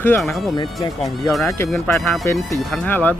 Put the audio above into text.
เครื่องนะครับผมในกล่องเดียวนะ เก็บเงินปลายทางเป็น 4,500